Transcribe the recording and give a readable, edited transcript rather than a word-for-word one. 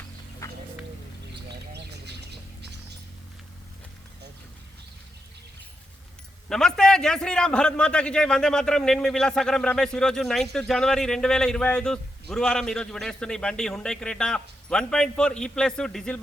నమస్తే, జై శ్రీరామ్, భరత్ మాతాకి జై, వందే మాతరం. నేను మీ విలాసాగరం రమేష్. ఈరోజు 9th జనవరి 2025 గురువారం. ఈరోజు విడేస్తున్న ఈ బండి Hyundai Creta 1.4 E plus diesel.